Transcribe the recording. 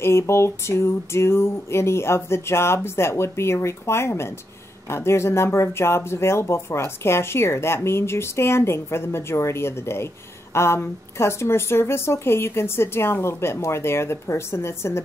Able to do any of the jobs that would be a requirement. There's a number of jobs available for us. Cashier, that means you're standing for the majority of the day. Customer service, okay, you can sit down a little bit more there. The person that's in the